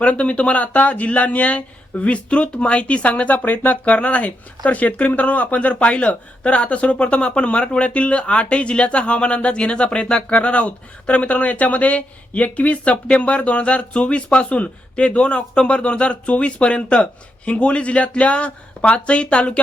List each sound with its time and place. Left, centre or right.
0.0 s speech: left